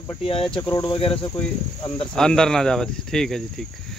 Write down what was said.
बटिया या चकरोड वगैरह से कोई अंदर ना जावे जी। ठीक है जी, ठीक।